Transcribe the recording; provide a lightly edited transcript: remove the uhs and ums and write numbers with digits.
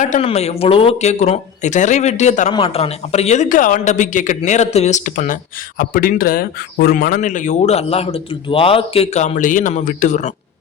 நம்ம எவ்வளவோ கேட்குறோம், நிறைவேற்றியே தரமாட்டானே, அப்புறம் எதுக்கு அவன்கிட்ட போய் கேட்க நேரத்தை வேஸ்ட் பண்ண அப்படின்ற ஒரு மனநிலையோடு அல்லாஹ்விடத்தில் துவா கேட்காமலேயே நம்ம விட்டு விடுறோம்.